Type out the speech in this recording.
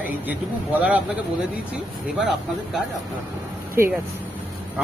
এই যেটুকু বলার আপনাকে বলে দিয়েছি, এবার আপনাদের কাজ আপনারা করুন। ঠিক আছে।